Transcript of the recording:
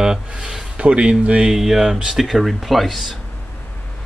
putting the sticker in place.